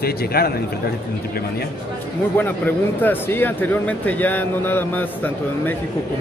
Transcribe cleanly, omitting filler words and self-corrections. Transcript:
Ustedes llegaran a enfrentarse en Triplemanía? Muy buena pregunta. Sí, anteriormente ya no nada más tanto en México como